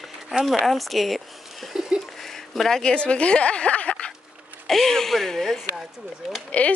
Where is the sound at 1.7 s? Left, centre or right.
Centre.